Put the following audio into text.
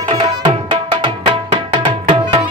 (no speech)